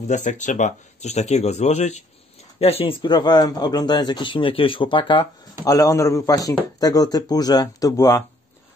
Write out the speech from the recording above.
Desek trzeba coś takiego złożyć. Ja się inspirowałem, oglądając jakiś film jakiegoś chłopaka, ale on robił paśnik tego typu, że to była